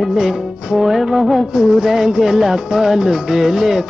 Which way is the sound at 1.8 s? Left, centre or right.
Centre.